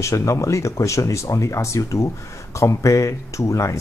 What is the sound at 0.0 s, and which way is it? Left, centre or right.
Speech, left.